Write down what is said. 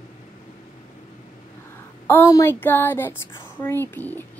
Oh my god, that's creepy.